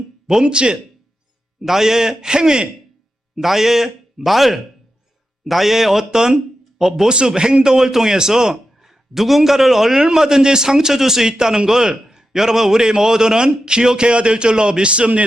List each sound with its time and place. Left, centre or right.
0.3 s speech: centre
1.6 s a man's voice: centre
3.3 s a man's voice: centre
7.1 s a man's voice: right